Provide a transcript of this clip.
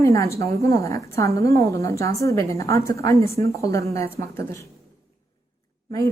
İnancına uygun olarak Tanrı'nın oğlunun cansız bedeni artık annesinin kollarında yatmaktadır.